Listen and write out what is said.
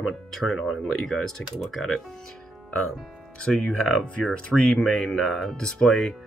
I'm gonna turn it on and let you guys take a look at it. So you have your three main display.